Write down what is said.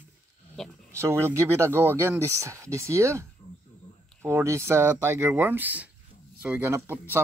Yeah. So we'll give it a go again this year for these tiger worms. So we're gonna put some.